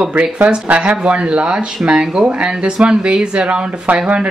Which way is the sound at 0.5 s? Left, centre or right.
Right.